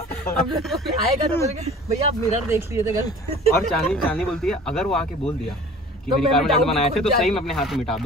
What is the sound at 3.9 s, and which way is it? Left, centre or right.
Speech, centre.